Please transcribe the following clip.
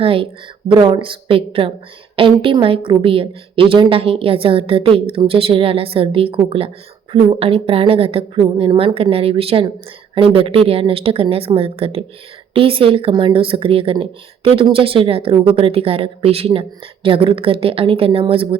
हा एक broad spectrum antimicrobial agent आहे. याचा अर्थ ते तुमच्या शरीराला सर्दी, खोकला, फ्लू आणि प्राणघातक फ्लू निर्माण करणारे विषाणू आणि बॅक्टेरिया नष्ट करण्यास मदत करते. T sale commando सक्रिय करणे. ते तुमच्या शरीरात रोगप्रतिकारक पेशींना जागृत करते आणि त्यांना मजबूत.